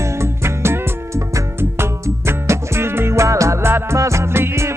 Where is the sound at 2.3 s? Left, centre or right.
Right.